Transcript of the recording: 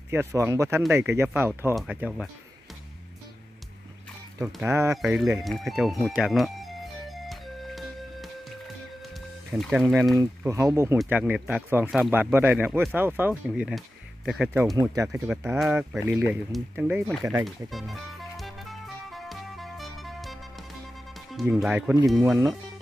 เทื่อสองบ่ทันได้ก็อย่าฟ้าวท้อ เขาเจ้าว่า ต้องตักไปเรื่อยนะ เขาเจ้าฮู้จักเนาะ คันจั่งแม่นพวกเฮาบ่ฮู้จักเนี่ย ตักสองสามบาทบ่ได้เนี่ย โอ้ย เซา เซา จั่งซี้นะ แต่เขาเจ้าฮู้จัก เขาเจ้าก็ตักไปเรื่อยๆ อยู่ จั่งใดมันก็ได้ เขาเจ้าว่า ยิ่งหลายคนยิ่งม่วนเนาะ